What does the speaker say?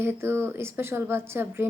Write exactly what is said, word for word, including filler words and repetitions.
যেহেতু স্পেশাল বাচ্চা, ব্রেন।